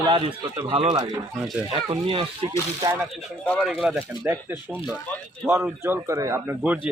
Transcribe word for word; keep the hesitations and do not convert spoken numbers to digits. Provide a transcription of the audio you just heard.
আর use করতে ভালো লাগে না। আচ্ছা। এখন নিয়ে আসছি কিছু China cushion cover, এগুলো দেখেন দেখতে সুন্দর, ঘর উজ্জ্বল করে আপনার গর্জিয়াস।